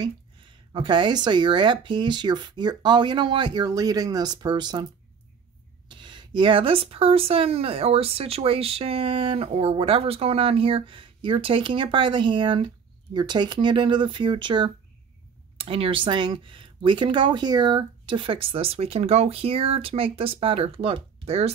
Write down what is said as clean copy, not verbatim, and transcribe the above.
Okay, so you're at peace. You're oh, you know what? You're leading this person. Yeah, this person or situation or whatever's going on here, you're taking it by the hand. You're taking it into the future. And you're saying, we can go here to fix this. We can go here to make this better. Look, there's